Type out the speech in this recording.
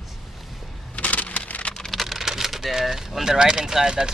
On the right hand side, that's